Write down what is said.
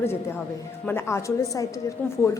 যেতে হবে, মানে আঁচলের সাইডটা যেরকম ফোল্ড।